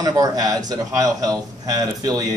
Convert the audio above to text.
One of our ads that OhioHealth had affiliated.